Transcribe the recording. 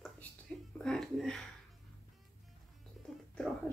Jakoś tutaj ogarnę. Tak trochę,